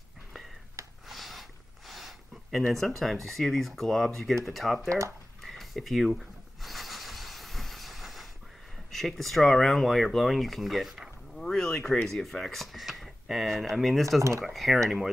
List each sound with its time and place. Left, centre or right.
1.0 s a sound: centre
3.0 s speech: centre
4.8 s speech: right
5.4 s a sound: centre
8.9 s speech: centre
11.4 s speech: centre